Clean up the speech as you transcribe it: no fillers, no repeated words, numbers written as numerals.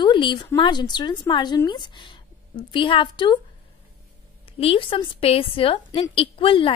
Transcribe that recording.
Leave margin. Students, margin means we have to leave some space here in equal